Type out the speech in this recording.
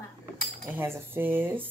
It has a fizz.